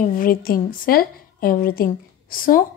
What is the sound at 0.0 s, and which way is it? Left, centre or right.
A woman's voice, left.